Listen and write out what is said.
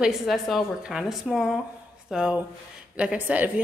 Places I saw were kind of small. So, like I said, if you